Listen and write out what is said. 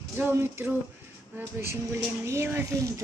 જો મિત્રો, હવે આપણે શિંગુલિયાનું એવા છે.